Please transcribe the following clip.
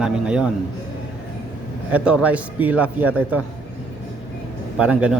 Namin ngayon. Ito, rice pilaf yata ito. Parang ganun.